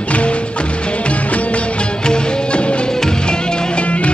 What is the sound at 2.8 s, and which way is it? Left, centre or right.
Music, left.